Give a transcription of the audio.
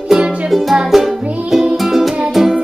Future fluttering.